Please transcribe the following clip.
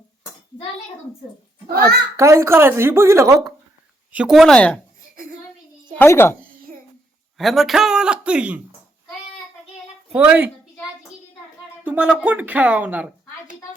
झालंय का तुमचं? काय करायचं हे बघितलं का? हे कोण आहे? हाय का? ह्यांना खेळावं लागतंय की. काय आता घ्यायला? होय. तिची आजी गेली धार काढायला. तुम्हाला कोण खेळवणार? आजी तर.